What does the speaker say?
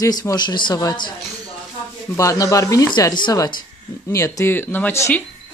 Здесь можешь рисовать. На Барби нельзя рисовать. Нет, ты намочи.